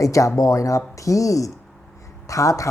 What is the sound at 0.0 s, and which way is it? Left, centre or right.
Speech, left.